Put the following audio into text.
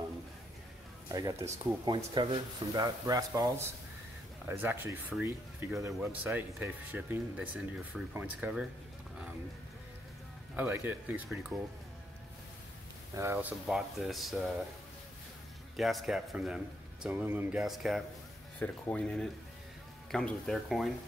I got this cool points cover from BrassBallz. It's actually free. If you go to their website, you pay for shipping. They send you a free points cover. I like it. I think it's pretty cool. I also bought this gas cap from them. It's an aluminum gas cap. Fit a coin in it. It comes with their coin.